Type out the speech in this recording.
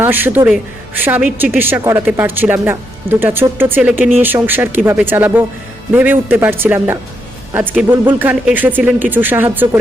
মাস ধরে স্বামীর চিকিৎসা করাতে পারছিলাম না। দুটা ছোট্ট ছেলেকে নিয়ে সংসার কিভাবে চালাবো ভেবে উঠতে পারছিলাম না। আজকে বুলবুল খান এসেছিলেন, কিছু সাহায্য করে।